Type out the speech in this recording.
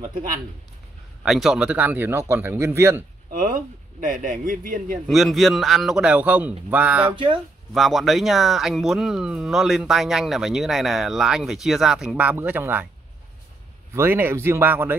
Và thức ăn. Anh chọn vào thức ăn thì nó còn phải nguyên viên. Để nguyên viên thì Nguyên viên ăn nó có đều không? Và đều chứ. Và bọn đấy nha, anh muốn nó lên tay nhanh là phải như này này, là anh phải chia ra thành 3 bữa trong ngày. Với lại riêng ba con đấy.